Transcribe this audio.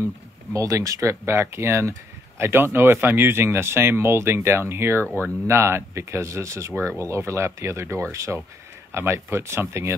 Molding strip back in. I don't know if I'm using the same molding down here or not, because this is where it will overlap the other door. So I might put something in.